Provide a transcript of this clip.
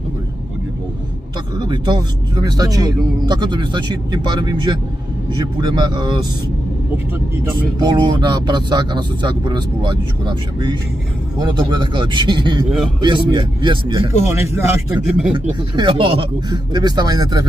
Dobrý. Hodně dlouho. Tak dobrý, to mě stačí, No. Takhle to mě stačí, tím pádem vím, že půjdeme Ostatní tam spolu na pracák a na sociálku půjdeme spolu, Ládičku, na všem, víš? Ono to bude takhle lepší. Jo, věř mě, věř mě. Nikoho neznáš, tak jdeme. Jo, ty bys tam ani netrefil.